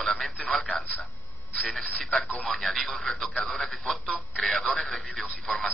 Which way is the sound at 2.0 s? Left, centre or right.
Centre.